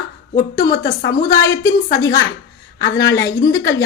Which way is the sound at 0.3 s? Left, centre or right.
Left.